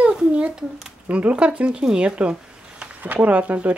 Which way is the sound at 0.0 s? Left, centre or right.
Centre.